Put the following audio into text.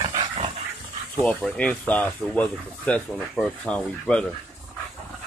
Tore up her inside, so it wasn't successful the first time we bred her.